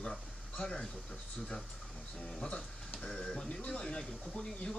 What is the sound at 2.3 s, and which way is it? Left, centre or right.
Speech, left.